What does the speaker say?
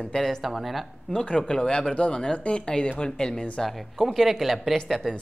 Entere de esta manera. No creo que lo vea, pero de todas maneras, ahí dejo el mensaje. ¿Cómo quiere que le preste atención?